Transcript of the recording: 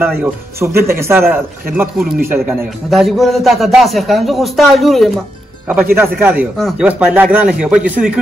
یو څوک دلته کې ستا د خدمت کولو هم نشته دی که نه؟ دا چې ګوره، زه تا ته داسې ښکارم، زه خو ستا لور یم. بچې داسې کار دی چې بس په الله ګرانه شي بچې څه.